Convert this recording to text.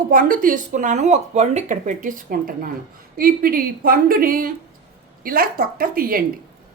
పండు తీసుకున్నాను, ఒక పండు ఇక్కడ పెట్టించుకుంటున్నాను. ఇప్పుడు ఈ పండుని ఇలా తొక్క తీయండి.